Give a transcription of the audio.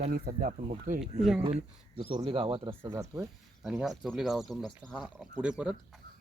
आणि सध्या आपण बघतोय इकडून जो चोरली गावात रस्ता जातोय आणि ह्या चोरली गावातून रस्ता हा पुढे परत.